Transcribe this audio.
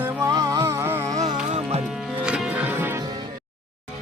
મારી.